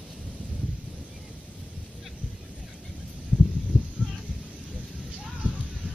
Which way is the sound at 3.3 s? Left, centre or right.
Left.